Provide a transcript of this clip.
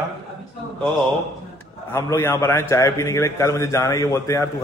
तो हम लोग यहाँ पर आए चाय पीने के लिए। कल मुझे जाना है, ये बोलते हैं यार तू।